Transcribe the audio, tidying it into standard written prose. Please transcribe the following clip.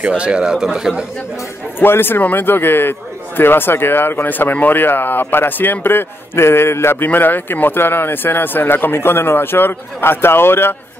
Que va a llegar a tanta gente. ¿Cuál es el momento que te vas a quedar con esa memoria para siempre, desde la primera vez que mostraron escenas en la Comic Con de Nueva York hasta ahora?